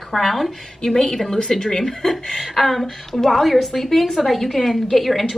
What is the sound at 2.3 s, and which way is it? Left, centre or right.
A woman's voice, centre.